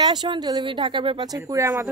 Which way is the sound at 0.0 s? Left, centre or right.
Centre.